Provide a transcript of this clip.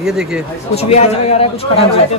ये देखिए कुछ भी आज वगैरह कुछ खराब।